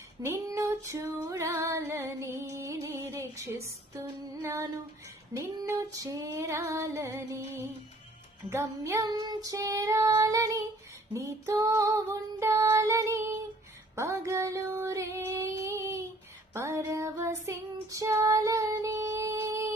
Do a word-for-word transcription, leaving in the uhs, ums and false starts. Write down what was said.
నిన్ను చూడాలని నిరీక్షిస్తున్నాను, నిన్ను చేరాలని, గమ్యం చేరాలని, నీతో ఉండాలని, పగలు రేయి పరవశించాలని.